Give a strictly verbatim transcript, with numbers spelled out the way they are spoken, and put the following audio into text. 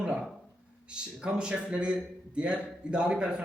Kamu şefleri, diğer idari personel.